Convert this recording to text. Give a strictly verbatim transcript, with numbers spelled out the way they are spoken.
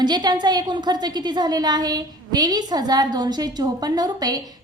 म्हणजे त्यांचा एकूण खर्च किती झालेला आहे? तेवीस हजार दोनशे चोपन्न रुपये.